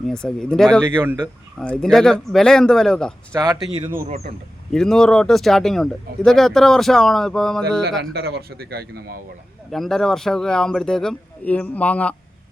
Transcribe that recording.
Miyazaki. ഇതിന്റെയൊക്കെ മല്ലികയുണ്ട്. ഇതിന്റെയൊക്കെ വില എന്ത് വില വെക്കാം? സ്റ്റാർട്ടിങ് 200 തൊട്ടുണ്ട്. 200 തൊട്ട് സ്റ്റാർട്ടിംഗ് ഉണ്ട്. ഇതൊക്കെ എത്ര വർഷമാവണം ഇപ്പോൾ? ഇതെല്ലാം 2.5 വർഷത്തിൽ കായ്ക്കുന്ന മാവുകളാണ്. 2.5 വർഷമൊക്കെ ആകുമ്പോഴത്തേക്കും ഈ മാങ്ങ.